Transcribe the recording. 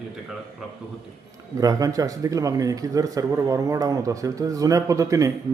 येत्या काळात प्राप्त होतील. ग्राहकांची अशी देखील मागणी आहे की जर सर्व्हर वारंवार डाऊन होत असेल तर जुन्या पद्धतीने.